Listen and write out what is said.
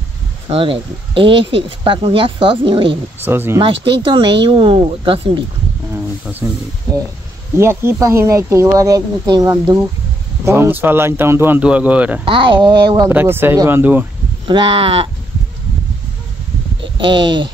Só orégano. Esse para cozinhar sozinho ele. Sozinho. Mas tem também o calcimbico. Ah, calcimbico. É. E aqui para remédio tem o orégano, tem o andu. Vamos falar então do andu agora. Ah, é, o andu. Para que serve o andu? Pra...